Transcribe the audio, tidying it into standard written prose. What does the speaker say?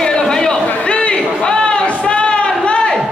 的朋友，1、2、3，来！